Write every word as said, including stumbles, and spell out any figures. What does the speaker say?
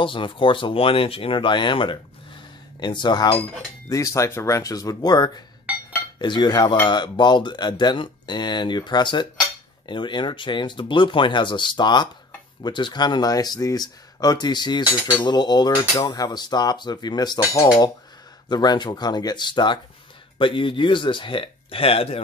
And of course a one inch inner diameter. And so how these types of wrenches would work is you would have a ball, a dent, and you would press it, and it would interchange. The Blue Point has a stop, which is kinda nice. These O T Cs, which are a little older, don't have a stop, so if you miss the hole, the wrench will kinda get stuck. But you'd use this he- head, and